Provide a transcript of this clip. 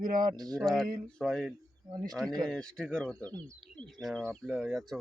विराट, विराट, soil soil आणि sticker. आणि sticker होतं. आपलं याचं.